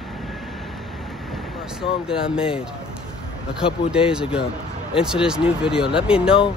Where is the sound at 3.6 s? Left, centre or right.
Left.